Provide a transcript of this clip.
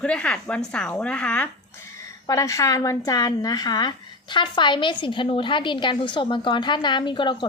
พฤหัสวันเสาร์นะคะ วันอังคารวันจันทร์นะคะธาตุไฟเมษสิงห์ธนูธาตุดินกันพฤษภมังกรธาตุน้ำมีนกรกฎ